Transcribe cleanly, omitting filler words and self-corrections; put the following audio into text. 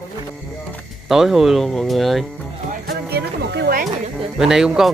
Tối thui luôn mọi người ơi. Ở bên kia nó có một cái quán gì nữa kìa. Bên đây cũng có.